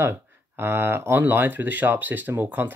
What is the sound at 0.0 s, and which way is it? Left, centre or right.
Speech, right.